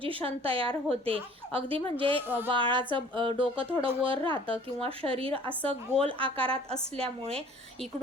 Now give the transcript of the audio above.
Position तयार होते. अगदी म्हणजे बाळाचं डोकं थोडं वर राहतं किंवा शरीर असं गोल आकारात असल्यामुळे इकडून.